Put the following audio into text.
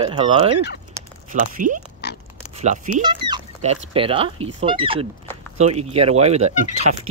Hello, Fluffy, Fluffy. That's better. You thought you could get away with it. And Tufty.